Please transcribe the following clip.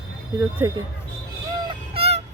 ভিতর থেকে।